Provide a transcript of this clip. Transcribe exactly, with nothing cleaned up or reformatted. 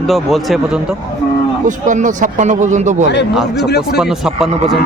বলছে এ পর্যন্ত? পঁচপান্ন ছাপ্পান্ন পর্যন্ত বলে। আচ্ছা, পঁচপান্ন ছাপ্পান্ন পর্যন্ত।